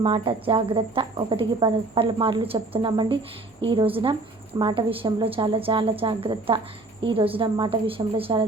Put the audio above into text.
మాట జాగ్రత్త. ఒకటికి పలుమార్లు చెప్తున్నామండి. ఈ రోజున మాట విషయంలో చాలా చాలా జాగ్రత్త. ఈ రోజున మాట విషయంలో చాలా.